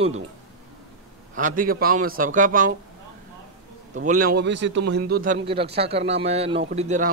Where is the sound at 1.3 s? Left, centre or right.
Centre.